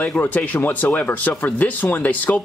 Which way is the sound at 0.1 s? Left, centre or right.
Left.